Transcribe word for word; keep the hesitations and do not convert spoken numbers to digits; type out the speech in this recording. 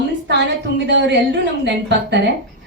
ಅಮ್ಮನ ಸ್ಥಾನ ತುಂಬಿದವರು ಎಲ್ಲರೂ ನಮ್ಗೆ ನೆನಪಾಗ್ತಾರೆ.